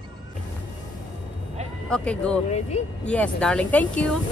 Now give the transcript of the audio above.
Okay, go. Ready? Yes, darling. Thank you.